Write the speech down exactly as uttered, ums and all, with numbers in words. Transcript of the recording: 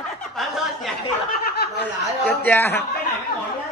Phải lên vậy. Ngồi lại. Chết cha. Cái này.